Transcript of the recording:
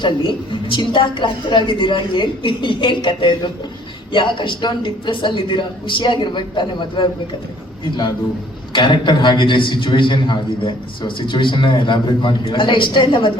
ಅಲ್ಲಿ ಚಿಂತಾಕ್ರಾಂತರಾಗಿದ್ದೀರಾ? ಏನ್ ಕತೆ ಇದು? ಯಾಕೆ ಅಷ್ಟೊಂದು ಡಿಪ್ರೆಸ್ ಅಲ್ಲಿ ಇದ್ದೀರಾ? ಖುಷಿಯಾಗಿರ್ಬೇಕು ತಾನೆ ಮದ್ವೆ ಆಗ್ಬೇಕಾದ್ರೆ? ಇಲ್ಲ, ಅದು ಕ್ಯಾರೆಕ್ಟರ್ ಆಗಿದೆ, ಸಿಚುವೇಶನ್ ಆಗಿದೆ. So situation elaborate ಮಾಡಿ. ಅಂದ್ರೆ ಇಷ್ಟದಿಂದ ಮದ್ವೆ.